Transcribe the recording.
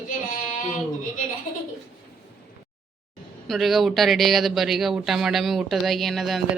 ನೋಡ್ರಿ, ಈಗ ಊಟ ರೆಡಿ ಆಗ್ಯದ. ಬರ್ರಿ, ಈಗ ಊಟ ಮಾಡಮಿ. ಊಟದಾಗ ಏನದ ಅಂದ್ರೆ.